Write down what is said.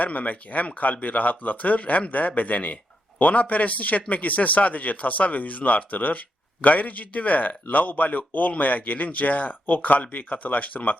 Vermemek hem kalbi rahatlatır hem de bedeni. Ona perestiş etmek ise sadece tasa ve hüznü artırır. Gayri ciddi ve laubali olmaya gelince o kalbi katılaştırmak.